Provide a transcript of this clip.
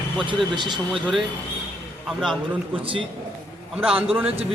বছরের বেশি সময় ধরে আমরা আন্দোলন করছি। আমরা আন্দোলনের যে